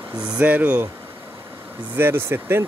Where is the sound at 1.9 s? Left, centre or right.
Right.